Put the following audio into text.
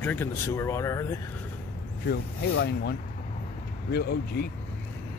Drinking the sewer water, are they? True. Hey, Line 1. Real OG.